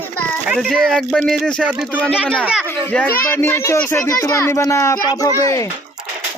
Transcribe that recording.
আচ্ছা, যে একবার নিয়েছে সে আর দ্বিতীয়বার নিবে না। যে একবার নিয়েছো সে দ্বিতীয়বার নিবে না, পাপ হবে।